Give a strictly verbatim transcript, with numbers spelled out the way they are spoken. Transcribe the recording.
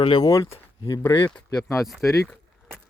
Вольт, гібрид, п'ятнадцятий рік.